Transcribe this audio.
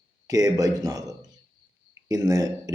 K. Baijunath. ഇന്ന്.